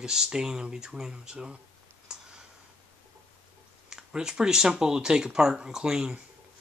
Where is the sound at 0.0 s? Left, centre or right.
Centre.